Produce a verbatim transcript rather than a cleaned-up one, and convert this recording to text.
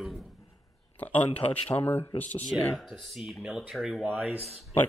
Untouched Hummer, just to see. Yeah, to see military wise. Like.